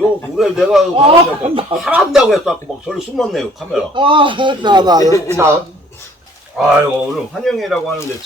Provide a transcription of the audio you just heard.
그래 내가 잘한다고 했어. 막 저를 숨었네요 카메라. 아, 나 참. 아이고 오늘 환영회라고 하는데.